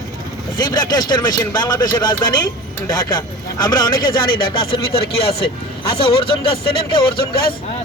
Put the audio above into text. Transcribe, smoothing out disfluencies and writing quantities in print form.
Zebra টেস্টের machine, বাংলাদেশের রাজধানী ঢাকা। আমরা অনেকে জানি না গাছের ভিতরে কি আছে। আচ্ছা, অর্জুন গাছ চেনেন কে? অর্জুন গাছ?